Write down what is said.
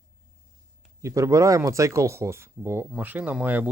І прибираємо цей колхоз, бо машина має бути.